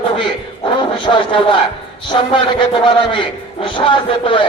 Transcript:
तुम्ही खूप विश्वास ठेवला. 100% तुम्हाला मी विश्वास देतोय.